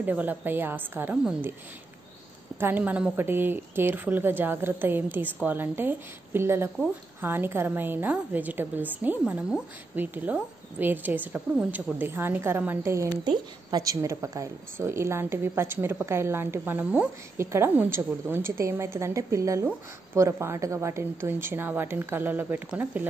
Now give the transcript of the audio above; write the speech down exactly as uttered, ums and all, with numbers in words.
Develop అయ్యే ఆస్కారం ఉంది. కానీ మనం ఒకటి కేర్ఫుల్గా జాగ్రత్త ఏం తీసుకోవాలంటే పిల్లలకు హానికరమైన వెజిటబుల్స్ని మనము వీటిలో వేరు చేసేటప్పుడు ఉంచకూడదు. హానికరం అంటే ఏంటి? పచ్చిమిరపకాయలు. సో ఇలాంటివి పచ్చిమిరపకాయలు లాంటివి మనము ఇక్కడ ఉంచకూడదు. ఉంచితే ఏమవుతుందంటే పిల్లలు పొరపాటుగా వాటిని తుంచిన, వాటిని కళ్ళలో పెట్టుకున్న పిల్లలు.